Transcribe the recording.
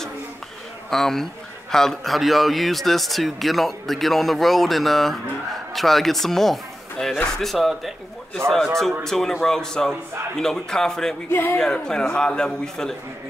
How do y'all use this to get on the road and try to get some more? Hey, that's this two in a row. So, you know, we confident. We got to play at a high level. We feel it.